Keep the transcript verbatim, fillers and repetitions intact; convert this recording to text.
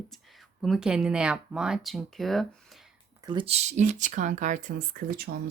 Bunu kendine yapma çünkü kılıç, ilk çıkan kartımız kılıç olmuş.